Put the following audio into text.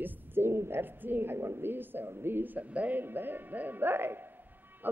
This thing, that thing, I want this, I want this, and that, that, that, that.